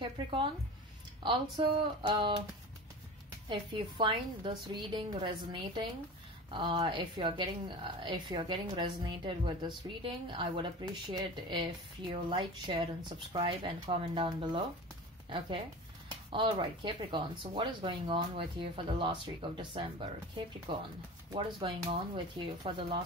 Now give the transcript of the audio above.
Capricorn. Also, if you find this reading resonating, if you're getting resonated with this reading, I would appreciate if you like, share and subscribe and comment down below. Okay. All right, Capricorn. So what is going on with you for the last week of December? Capricorn, what is going on with you for the last